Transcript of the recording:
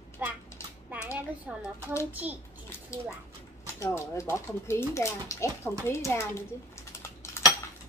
把那个什么空气挤出来。 Rồi bỏ không khí ra, ép không khí ra nữa chứ.